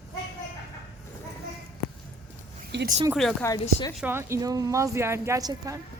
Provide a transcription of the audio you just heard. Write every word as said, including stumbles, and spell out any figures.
İletişim kuruyor kardeşi. Şu an inanılmaz yani gerçekten.